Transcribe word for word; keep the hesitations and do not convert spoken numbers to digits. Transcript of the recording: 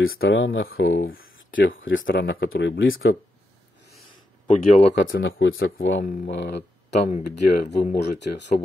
Ресторанах, в тех ресторанах, которые близко по геолокации находятся к вам, там, где вы можете свободно.